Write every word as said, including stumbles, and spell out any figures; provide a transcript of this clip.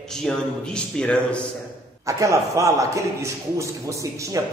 De ânimo, de esperança. Aquela fala, aquele discurso que você tinha.